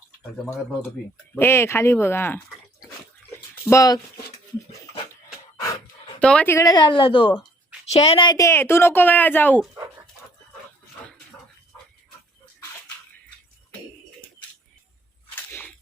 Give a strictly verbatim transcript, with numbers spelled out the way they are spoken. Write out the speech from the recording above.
खालच्या मागातला होता पी. ए, खाली बघ. हा बघ, तो बा तिकडे चालला तो. शेण आहे ते, तू नको गळा जाऊ.